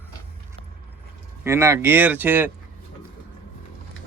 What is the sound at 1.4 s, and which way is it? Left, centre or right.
Speech, centre.